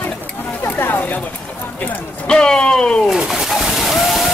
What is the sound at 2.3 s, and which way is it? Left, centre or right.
Speech, centre.